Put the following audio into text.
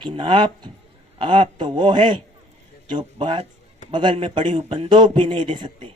लेकिन आप तो वो है जो बात बगल में पड़ी हुई बंदूक भी नहीं दे सकते।